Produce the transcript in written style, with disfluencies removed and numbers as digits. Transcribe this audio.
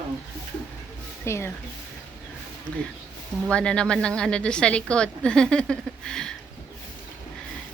Sino? Kumuha na naman ng ano doon sa likod.